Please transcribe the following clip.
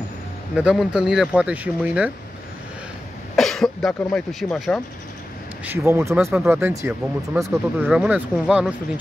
Ne dăm întâlnire poate și mâine, dacă nu mai tușim așa. Și vă mulțumesc pentru atenție. Vă mulțumesc că totuși rămâneți cumva, nu știu din